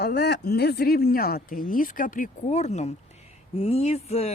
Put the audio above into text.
Але не зрівняти ні з каприкорном, ні з.